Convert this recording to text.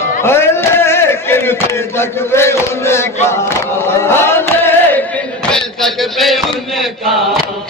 लेकिन फ़िदक पे उनका, लेकिन फ़िदक पे उनका।